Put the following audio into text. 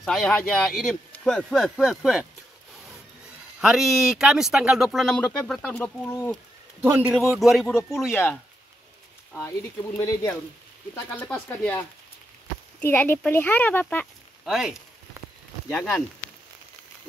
Saya hanya ini. Hari Kamis tanggal 26 November tahun 2020 ya. Nah, ini kebun milenial. Kita akan lepaskan ya. Tidak dipelihara, Bapak. Hei, jangan.